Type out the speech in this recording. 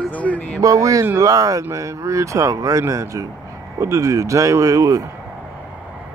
But we in line, man. Real talk right now, Drew. What is it? January what?